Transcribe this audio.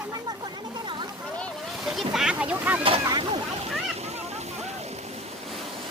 ถึง23พายุเข้าถึง23นู่น